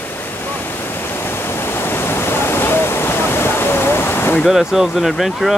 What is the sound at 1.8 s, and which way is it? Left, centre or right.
Waterfall, left.